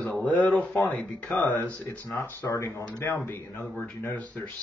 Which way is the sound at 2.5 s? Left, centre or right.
Left.